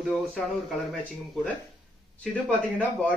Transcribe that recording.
இது ஒரு கலர் மேட்சிங்கும் கூட. ஸோ இது பார்த்தீங்கன்னா.